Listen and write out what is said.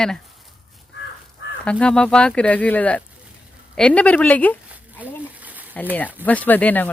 என்ன தங்கம்மா பார்க்குற கீழே தான். என்ன பேர் பிள்ளைக்கு? அல்லேனா. ஃபர்ஸ்ட் பர்த்டே என்ன?